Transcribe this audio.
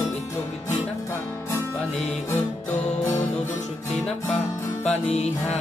itlog ug tinapa, paniudto noodles ug tinapa, paniha.